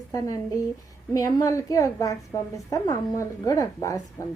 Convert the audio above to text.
పంపిస్తానండి. మీ అమ్మలకి ఒక బాక్స్ పంపిస్తాం, మా అమ్మలకి కూడా ఒక బాక్స్ పంపిస్తాను.